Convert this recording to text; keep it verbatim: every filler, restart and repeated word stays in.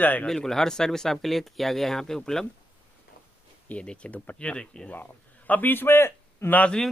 जाएगा। बिल्कुल हर सर्विस आपके लिए किया गया यहाँ पे उपलब्ध। ये देखिए दुपट्टा, ये देखिए। वाह। अब बीच में नाजरीन।